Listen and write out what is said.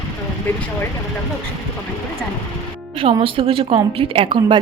Baby শাওয়ারে কেমন লাগলো অবশ্যই কিন্তু কমেন্ট করে জানিও। সমস্ত কিছু কমপ্লিট। এখন।